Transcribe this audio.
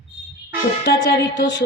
অত্যাচারিত।